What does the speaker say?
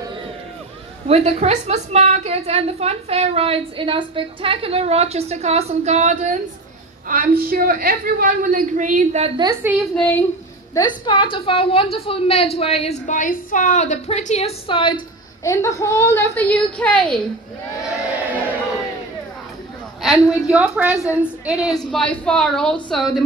With the Christmas market and the funfair rides in our spectacular Rochester Castle Gardens, I'm sure everyone will agree that this evening, this part of our wonderful Medway is by far the prettiest sight in the whole of the UK. And with your presence, it is by far also the